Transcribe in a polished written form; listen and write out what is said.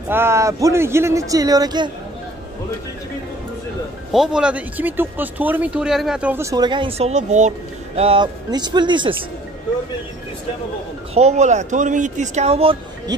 Buni yili necha yil, aka? 2009 yili. Xo'p, bo'ladi. 2009, 4000, 4,5 ming atrofida so'ragan insonlar bor. Necha pul deysiz? 4700 kami bor. Xo'p, bo'ladi. 4700 kami bor.